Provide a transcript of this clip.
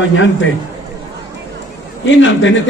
ཉན་ཏེ། ཨིན་ནའང་ཏེ་ནེ་